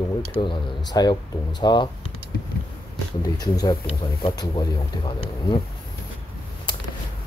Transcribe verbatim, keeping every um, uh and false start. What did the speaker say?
표현하는 사역동사. 근데 준사역동사니까 두 가지 형태 가능.